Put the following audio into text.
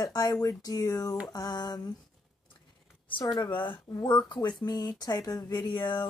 I would do sort of a work with me type of video.